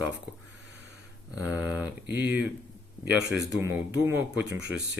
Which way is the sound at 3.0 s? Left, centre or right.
Right.